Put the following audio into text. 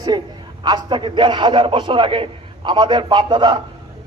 আজ থেকে 1500 বছর আগে আমাদের বাপদাদা।